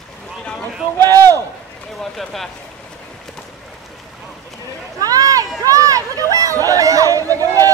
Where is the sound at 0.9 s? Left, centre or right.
Right.